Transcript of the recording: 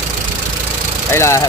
Đây là.